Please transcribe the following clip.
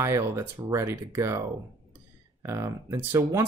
That's ready to go. And so once